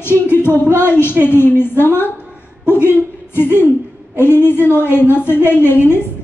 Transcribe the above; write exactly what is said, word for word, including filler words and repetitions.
Çünkü toprağa işlediğimiz zaman bugün sizin elinizin o el, nasırlı elleriniz.